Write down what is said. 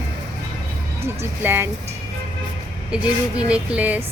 ঝিঝি প্ল্যান্ট, এই যে রুবি নেকলেস।